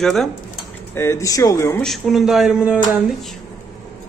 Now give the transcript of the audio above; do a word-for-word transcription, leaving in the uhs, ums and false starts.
Da e, dişi oluyormuş. Bunun da ayrımını öğrendik.